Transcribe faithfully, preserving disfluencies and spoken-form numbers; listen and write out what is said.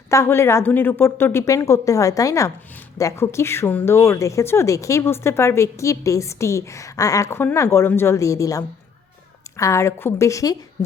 তাহলে রাঁধুনির উপর তো ডিপেন্ড করতে হয়, তাই না? দেখো কি সুন্দর, দেখেছো? দেখেই বুঝতে পারবে কি টেস্টি। এখন না গরম জল দিয়ে দিলাম, আর খুব বেশি।